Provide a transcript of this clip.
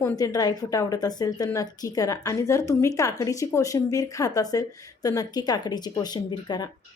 कोणते ड्रायफ्रूट आवडत असेल तर नक्की करा. आणि जर तुम्ही काकडीची कोशिंबीर खात असेल तर नक्की काकडीची कोशिंबीर करा.